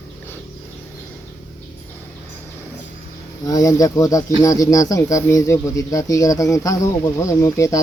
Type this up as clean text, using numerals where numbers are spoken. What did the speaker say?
Ayañca kho dakkhiṇā dinnā saṅghamhi supatiṭṭhitā, dīgharattaṃ hitāyassa upavadeyyuṃ.